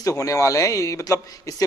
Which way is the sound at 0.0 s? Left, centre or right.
Left.